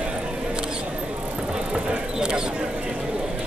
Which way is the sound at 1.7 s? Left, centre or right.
Right.